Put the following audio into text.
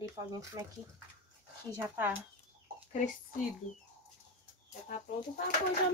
Ali, Paulinha, como é que já tá crescido. Já tá pronto pra pôr já.